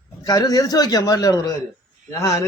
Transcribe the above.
കാര്യം നീ അത് ചോദിക്കാൻ പാടില്ലായിരുന്നു കാര്യം. ഞാൻ.